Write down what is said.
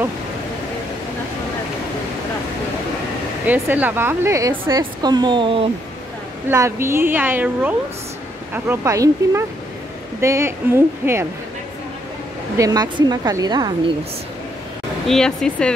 Ese lavable, ese es como la Vie en Rose, la ropa íntima de mujer, de máxima calidad, amigos. Y así se